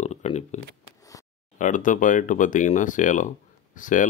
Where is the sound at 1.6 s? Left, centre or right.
Left.